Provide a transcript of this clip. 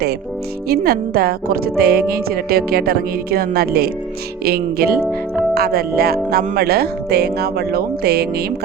ഇന്നെന്താ കുറച്ച് തേങ്ങയും ചിരട്ടയൊക്കെ ആയിട്ട് ഇറങ്ങിയിരിക്കുന്നതെന്നല്ലേ? എങ്കിൽ അതല്ല, നമ്മൾ തേങ്ങാവെള്ളവും തേങ്ങയും.